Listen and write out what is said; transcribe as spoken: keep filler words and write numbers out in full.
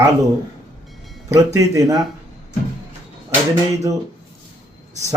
ಹಾಲು ಪ್ರತಿದಿನ ಹದಿನೈದು.